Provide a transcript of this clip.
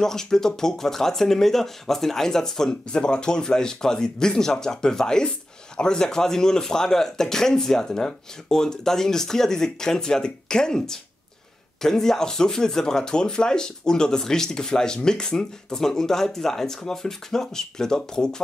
Knochensplitter pro Quadratzentimeter, was den Einsatz von Separatorenfleisch quasi wissenschaftlich auch beweist, aber das ist ja quasi nur eine Frage der Grenzwerte, ne? Und da die Industrie ja diese Grenzwerte kennt, können sie ja auch so viel Separatorenfleisch unter das richtige Fleisch mixen, dass man unterhalb dieser 1,5 Knochensplitter pro